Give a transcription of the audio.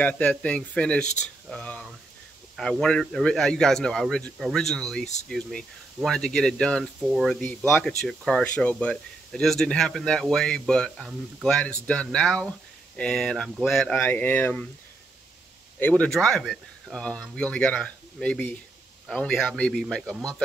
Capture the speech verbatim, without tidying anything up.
Got that thing finished. Um, I wanted, uh, you guys know, I orig- originally, excuse me, wanted to get it done for the Blockachip car show, but it just didn't happen that way. But I'm glad it's done now, and I'm glad I am able to drive it. Um, we only got a maybe, I only have maybe like a month.